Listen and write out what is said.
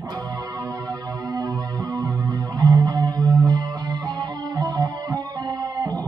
(no speech)